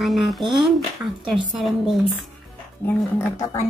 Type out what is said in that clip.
Natin after 7 days. Gamitin ko to.